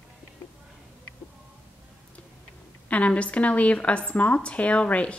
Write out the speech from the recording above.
And I'm just gonna leave a small tail right